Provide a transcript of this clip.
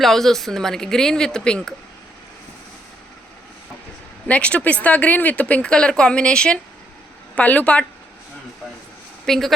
Blouse వస్తుంది మనకి green with pink. Next pista green with pink colour combination. పళ్ళు part pink.